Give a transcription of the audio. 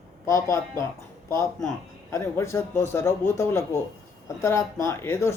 పాపాత్మ పాప్మ అని ఉపనిషత్తులో సర్వభూతములకు అంతరాత్మ ఏదో.